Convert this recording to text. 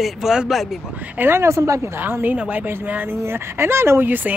For us black people. And I know some black people, I don't need no white person around here. And I know what you're saying.